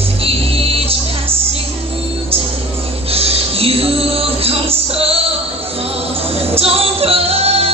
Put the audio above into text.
Each passing day, you've come so far. Don't throw.